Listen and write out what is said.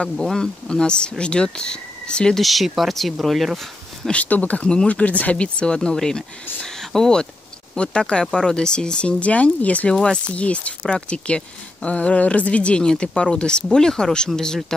Как бы он у нас ждет следующие партии бройлеров, чтобы, как мой муж говорит, забиться в одно время. Вот. Вот такая порода синьцзян. Если у вас есть в практике разведение этой породы с более хорошим результатом,